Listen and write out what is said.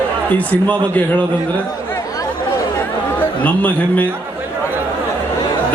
ಈ ಸಿನಿಮಾ ಬಗ್ಗೆ ಹೇಳೋದಂದರೆ ನಮ್ಮ ಹೆಮ್ಮೆ.